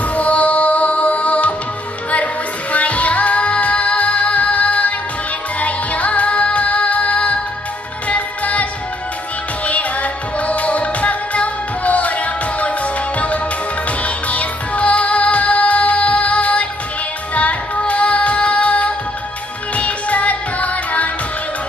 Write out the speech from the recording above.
Русь моя, не тая, расскажу тебе о том, как нам гором отчий дом среди сотен дорог. Лишь одна на милый.